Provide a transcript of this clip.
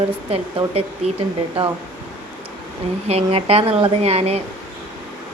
ഒരു സ്ഥലത്തോട്ട് എത്തിയിട്ടുണ്ട് കേട്ടോ. എങ്ങട്ടാന്നുള്ളത് ഞാൻ.